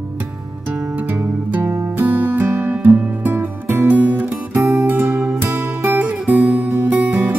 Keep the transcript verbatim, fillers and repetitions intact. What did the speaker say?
(no speech)